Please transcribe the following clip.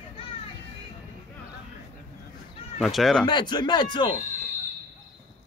Ma c'era? In mezzo, in mezzo!